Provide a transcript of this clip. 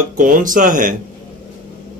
कौन सा है?